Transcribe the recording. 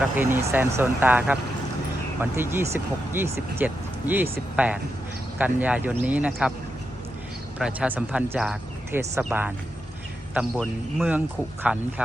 ประเพณีแซนโซนตาครับ วันที่ 26 27 28 กันยายนนี้นะครับ ประชาสัมพันธ์จากเทศบาล ตำบลเมืองขุขันธ์ครับ